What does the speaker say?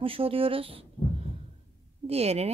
Oluyoruz. Diğerini.